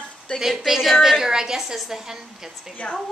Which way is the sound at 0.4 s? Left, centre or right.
Centre.